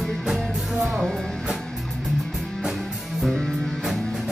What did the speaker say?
Began to crawl.